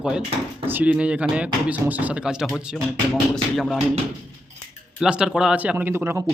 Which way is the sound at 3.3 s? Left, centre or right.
Centre.